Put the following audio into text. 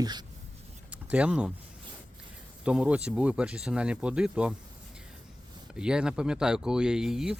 Більш темну. В тому році були перші сигнальні плоди, то я не пам'ятаю, коли я її їв.